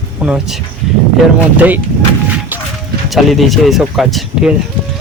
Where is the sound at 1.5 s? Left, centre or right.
Centre.